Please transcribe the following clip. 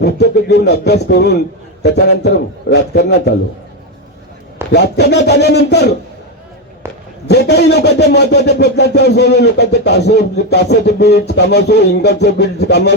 पुस्तकं घेऊन अभ्यास करून त्याच्यानंतर राजकारणात आलो. राजकारणात आल्यानंतर जे काही लोकांचे महत्वाचे प्रश्न असो, लोकांचे कासाचे बिल काम असो, इन्कमचे बिल काम.